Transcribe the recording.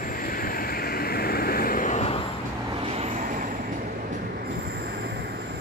(no speech)